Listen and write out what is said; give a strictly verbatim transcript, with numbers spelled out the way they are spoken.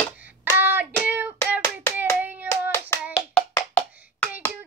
I'll do everything you say. Did you?